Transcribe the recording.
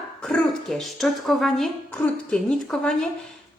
Krótkie szczotkowanie, krótkie nitkowanie.